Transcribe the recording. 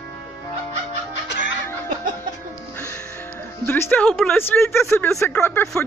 Držte hubu, nesmějte se, mě se klepe.